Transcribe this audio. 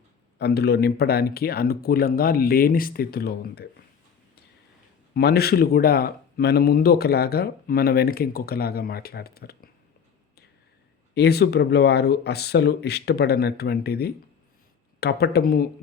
అందులో నింపడానికి అనుకూలంగా లేని స్థితిలో ఉంది. మనుషులు కూడా మన ముందు ఒకలాగా, మన వెనక ఇంకొకలాగా మాట్లాడతారు. యేసు ప్రభుల వారు అస్సలు ఇష్టపడనటువంటిది కపటము.